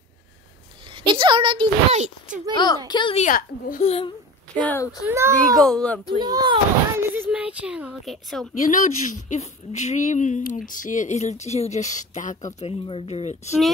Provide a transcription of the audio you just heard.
It's already night. It's already night. Kill the golem. Kill the golem, please. No, this is my channel. Okay, so you know, if Dream would see it, he'll just stack up and murder it.